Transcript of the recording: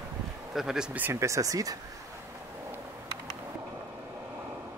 Dass man das ein bisschen besser sieht.